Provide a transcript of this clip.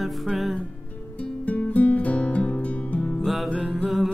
Friend, loving the